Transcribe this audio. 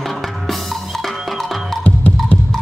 (no speech)